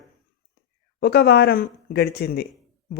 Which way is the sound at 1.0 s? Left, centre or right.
Left.